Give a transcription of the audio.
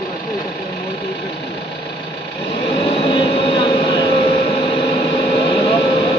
এই পাশে।